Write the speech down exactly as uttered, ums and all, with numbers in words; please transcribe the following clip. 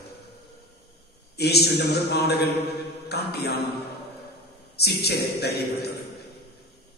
യേശുവിന്റെ മുറിപ്പാടുകൾ കാട്ടിയാണ് ശിഷ്യരെ ധൈര്യപ്പെടുത്തുന്നത്.